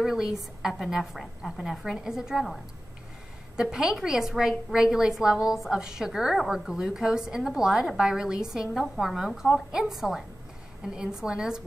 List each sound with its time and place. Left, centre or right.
0.0 s a woman's voice: centre